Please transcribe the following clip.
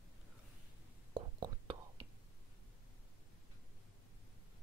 ここと。